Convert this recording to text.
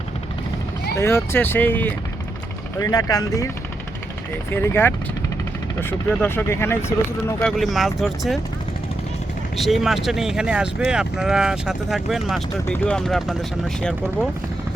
তো এই হচ্ছে সেই হরিণাকান্দির ফেরিঘাট। তো সুপ্রিয় দর্শক, এখানে ছোটো ছোটো নৌকাগুলি মাছ ধরছে, সেই মাছটা নিয়ে এখানে আসবে। আপনারা সাথে থাকবেন, মাছটার ভিডিও আমরা আপনাদের সামনে শেয়ার করব।